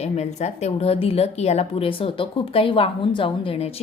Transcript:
mlचा, तेवढं दिलं की याला पुरेसं होतं. खूप काही वाहून जाऊन देण्याची.